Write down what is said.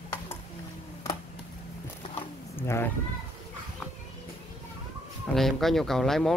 Rồi anh em có nhu cầu lấy món.